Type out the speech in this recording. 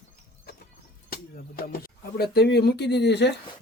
બધા આપણે તવી મૂકી દીધી છે.